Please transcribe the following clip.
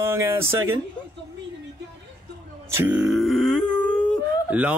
Ass second. Too long.